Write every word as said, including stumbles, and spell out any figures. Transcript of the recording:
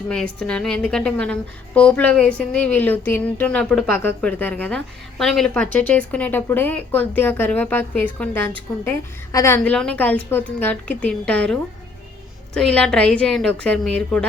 వేస్తున్నాను. ఎందుకంటే మనం పోపులో వేసింది వీళ్ళు తింటున్నప్పుడు పక్కకు పెడతారు కదా, మనం వీళ్ళు పచ్చడి చేసుకునేటప్పుడే కొద్దిగా కరివేపాకు వేసుకొని దంచుకుంటే అది అందులోనే కలిసిపోతుంది కాబట్టి తింటారు. సో ఇలా ట్రై చేయండి ఒకసారి మీరు కూడా.